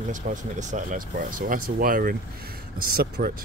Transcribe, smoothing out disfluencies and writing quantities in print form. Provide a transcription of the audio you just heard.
Let's to make the site lights bright. So I had to wire in a separate